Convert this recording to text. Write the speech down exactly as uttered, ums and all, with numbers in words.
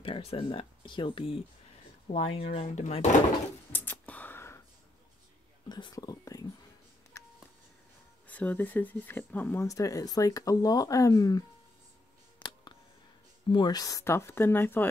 Person that he'll be lying around in my bed. This little thing. So this is his hip hop monster. It's like a lot um more stuff than I thought.